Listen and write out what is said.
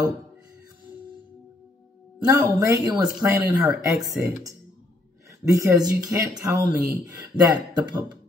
No, Meghan was planning her exit, because you can't tell me that the